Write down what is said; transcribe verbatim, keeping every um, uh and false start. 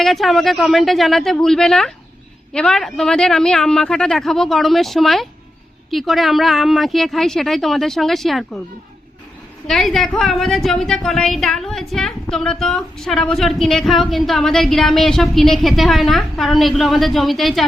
গেছে আমাকে কমেন্টে জানাতে ভুলবে না। এবার তোমাদের আমি আম মাখাটা দেখাবো, গরমের সময় কি করে আমরা আম মাখিয়ে খাই সেটাই তোমাদের সঙ্গে শেয়ার করব। গাইস দেখো আমাদের জমিতে কলাই ডাল হয়েছে। তোমরা তো সারা বছর কিনে খাও, কিন্তু আমাদের গ্রামে এসব কিনে খেতে হয় না, কারণ এগুলো আমাদের জমিতেই চাষ।